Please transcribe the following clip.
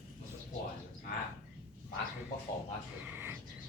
มันก็ปล่อยมาคือประกอบมาเสร็จ.